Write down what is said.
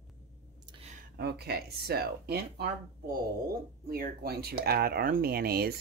Okay, so in our bowl, we are going to add our mayonnaise.